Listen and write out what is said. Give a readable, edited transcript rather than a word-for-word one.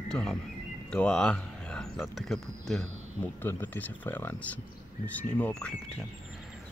Haben. Da auch, ja, lauter kaputte Motoren bei diesen Feuerwanzen. Müssen immer abgeschleppt werden.